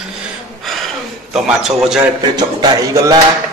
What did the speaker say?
ତ ମାଛ ଭଜା ଏବେ ଚକଟା ହେଇଗଲା।